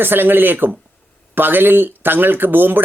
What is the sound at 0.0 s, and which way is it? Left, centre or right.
Speech, right.